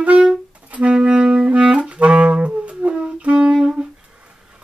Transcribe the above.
(no speech)